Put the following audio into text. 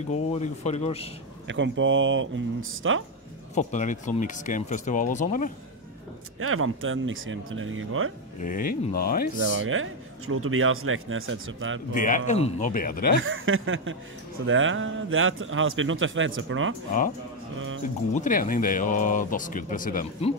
I går, i forgårs? Jeg kom på onsdag. Fått med deg litt sånn Mix Game-festival og sånn, eller? Jeg vant en Mix Game-turnering i går. Hey, nice. Så det var gøy. Slo Tobias Leknes heads up der. Det er enda bedre. Så det har spilt noen tøffe heads-uper nå. Ja. God trening det å daske ut presidenten.